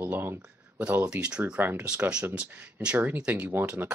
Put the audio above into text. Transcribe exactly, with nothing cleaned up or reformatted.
Along with all of these true crime discussions and share anything you want in the